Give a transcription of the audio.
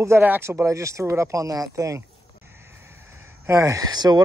Move that axle, but I just threw it up on that thing. All right, so what